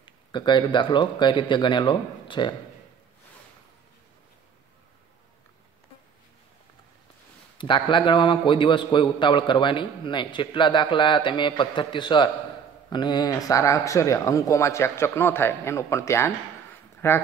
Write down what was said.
કે કઈ રીતે દાખલો કઈ રીતે ગણેલો છે. દાખલા ગણવામાં કોઈ દિવસ કોઈ ઉતાવળ કરવાની નહીં. જેટલા દાખલા તમે પદ્ધતિસર અને સારા અક્ષરે અંકોમાં ચેકચક ન થાય એનું પણ ધ્યાન રાખ.